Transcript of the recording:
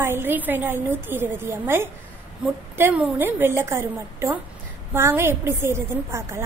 Oil, refined oil 120 ml, முட்டை 3, வெள்ளைக்கரு மட்டும். வாங்க எப்படி செய்கிறதுன்னு பார்க்கலாம்.